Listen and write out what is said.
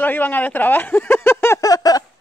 Los iban a destrabar.